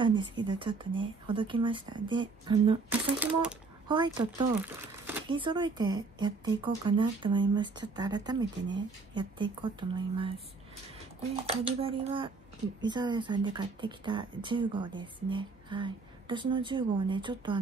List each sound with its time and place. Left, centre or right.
0.0 s speech: centre
3.9 s speech: centre